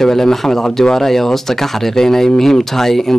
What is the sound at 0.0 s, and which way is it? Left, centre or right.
Speech, centre.